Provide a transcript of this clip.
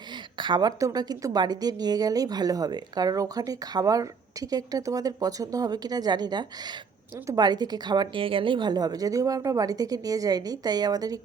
খাবার তোমরা কিন্তু বাড়ি দিয়ে নিয়ে গেলেই ভালো হবে, কারণ ওখানে খাবার ঠিক একটা তোমাদের পছন্দ হবে কিনা জানি না, কিন্তু বাড়ি থেকে খাবার নিয়ে গেলেই ভালো হবে। যদিও বা আমরা বাড়ি থেকে নিয়ে যাইনি, তাই আমাদের।